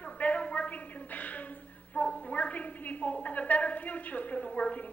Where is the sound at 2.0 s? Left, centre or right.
Left.